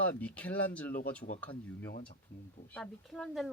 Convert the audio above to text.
미켈란젤로가 조각한 유명한 작품은 무엇이야? 나 미켈란젤로.